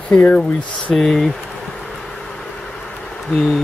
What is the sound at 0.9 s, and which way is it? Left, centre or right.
Speech, centre.